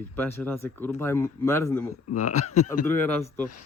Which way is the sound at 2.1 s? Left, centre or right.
Left.